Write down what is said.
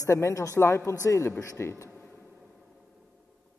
Der Mensch aus Leib und Seele besteht.